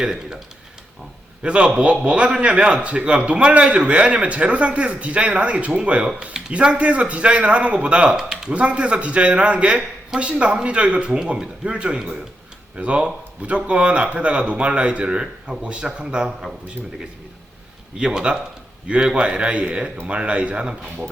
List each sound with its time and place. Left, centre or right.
0.0 s speech: centre
1.4 s a man's voice: centre
17.9 s a man's voice: centre